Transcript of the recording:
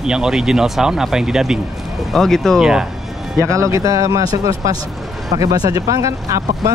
Yang original sound apa yang didubbing. Oh gitu. Ya. Ya kalau kita masuk terus pas pakai bahasa Jepang kan apek banget.